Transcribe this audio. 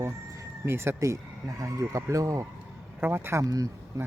มีสตินะคะอยู่กับโลก เพราะว่าธรรมนะ